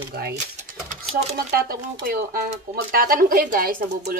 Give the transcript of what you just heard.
Guys. So, kung magtatanong kayo guys, nabubulol.